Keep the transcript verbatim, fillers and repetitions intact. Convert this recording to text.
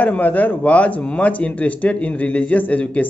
Mother was much interested in religious education.